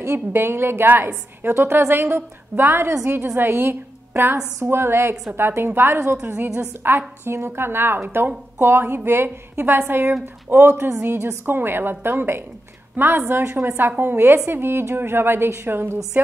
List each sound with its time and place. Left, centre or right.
0.3 s a woman's voice: right